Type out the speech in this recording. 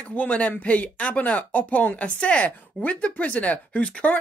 Woman MP Abena Oppong Asare with the prisoner who's currently